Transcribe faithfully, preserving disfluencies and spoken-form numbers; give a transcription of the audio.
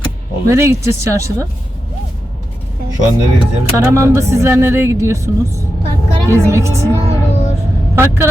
Olur. Nereye gideceğiz çarşıda? Şu an nereye gideceğimizi Karaman'da sizler nereye gidiyorsunuz? Park Karaman'a Gezmek için. Ne olur. Park.